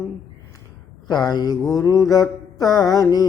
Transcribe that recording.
Sai గురుదత్తాని.